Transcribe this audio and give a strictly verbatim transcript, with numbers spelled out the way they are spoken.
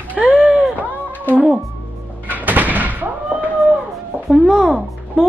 어머. 엄마.